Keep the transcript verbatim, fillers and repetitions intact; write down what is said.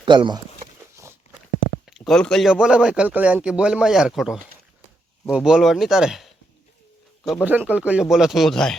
કલમાં કલકલિયો બોલે ભાઈ, કલકલિયા કે બોલમાં યાર, ખોટો બહુ બોલવાનું નહીં તારે, ખબર છે ને કલકલિયો બોલે તો શું થાય.